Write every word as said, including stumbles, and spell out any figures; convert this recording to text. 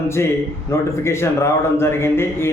నుంచి నోటిఫికేషన్ రావడం జరిగింది. ఈ.